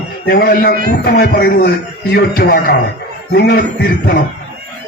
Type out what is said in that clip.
ഞങ്ങളെല്ലാം കൂട്ടമായി പറയുന്നത് ഈ ഒറ്റ വാക്കാണ്: നിങ്ങൾ തിരുത്തണം.